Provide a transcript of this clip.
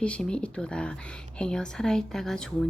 심이 있도다. 행여 살아있다가 좋은.